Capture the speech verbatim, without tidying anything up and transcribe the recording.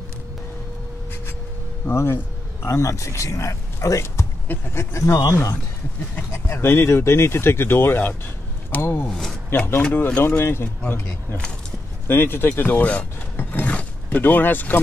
Okay, I'm not fixing that. Okay. No, I'm not. They need to. They need to take the door out. Oh. Yeah, don't do. Don't do anything. Okay. Yeah. They need to take the door out. The door has to come.